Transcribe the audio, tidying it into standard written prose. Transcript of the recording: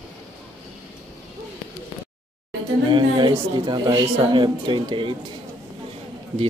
Ayan guys, dito na tayo sa F28. Dito.